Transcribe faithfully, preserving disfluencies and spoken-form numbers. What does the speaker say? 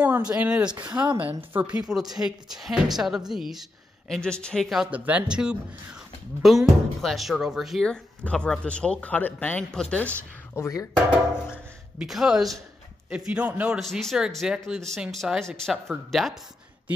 Forums, and it is common for people to take the tanks out of these and just take out the vent tube, boom, plaster it over here, cover up this hole, cut it, bang, put this over here. Because if you don't notice, these are exactly the same size except for depth.